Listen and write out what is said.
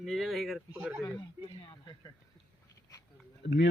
हे करत पकडते.